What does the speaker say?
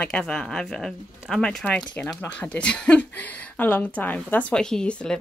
Like ever. I might try it again. I've not had it in a long time, but that's what he used to live.